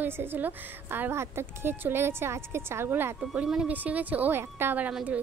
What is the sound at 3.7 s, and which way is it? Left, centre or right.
A woman's voice, right.